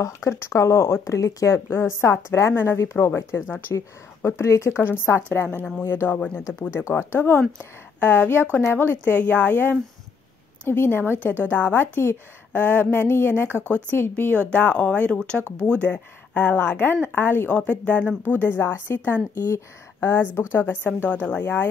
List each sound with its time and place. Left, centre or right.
0.0 s a woman's voice: left
13.6 s speech: right
13.8 s a woman's voice: left; by 15.4 s centre
15.8 s a woman's voice: left